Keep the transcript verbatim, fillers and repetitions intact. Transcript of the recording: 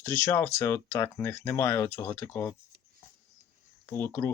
Зустрічав, це от так, в них немає оцього такого полукруга.